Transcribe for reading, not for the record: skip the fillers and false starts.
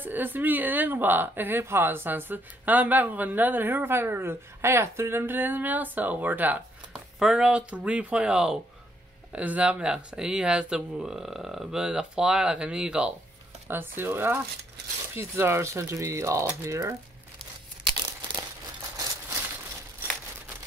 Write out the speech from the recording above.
It's me, Enigma, aka Pond Sense, and I'm back with another Hero Fighter review. I got 3 of them today in the mail, so it worked out. Furno 3.0 is up next, and he has the ability to fly like an eagle. Let's see what we got. Pieces are said to be all here.